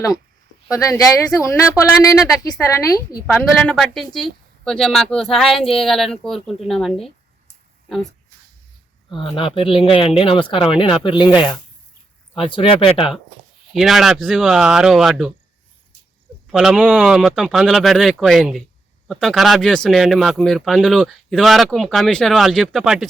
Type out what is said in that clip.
కొంచెం దయచేసి ఉన్న పొలాన్నైనా దక్కిస్తారని ఈ పందులను పట్టించి కొంచెం మాకు సహాయం చేయగలని కోరుకుంటున్నామండి. నమస్కారం. నా పేరు లింగయ్య అండి. నమస్కారం అండి. నా పేరు లింగయ్య. అది సూర్యాపేట ఈనాడు ఆఫీసు 6వ వార్డు. పొలము మొత్తం పందుల బెడద ఎక్కువైంది, మొత్తం ఖరాబ్ చేస్తున్నాయండి మాకు. మీరు పందులు ఇదివరకు కమిషనర్ వాళ్ళు చెప్తే.